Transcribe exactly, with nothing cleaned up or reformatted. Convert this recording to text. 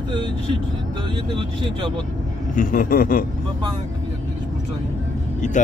dziesięć, do jednego z dziesięciu albo dwa bank jak kiedyś puszczali. I tak.